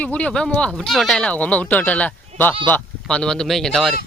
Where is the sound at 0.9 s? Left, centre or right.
Centre.